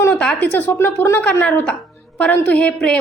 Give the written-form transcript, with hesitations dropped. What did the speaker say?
होता, तिचं स्वप्न पूर्ण करणार होता. परंतु हे प्रेम.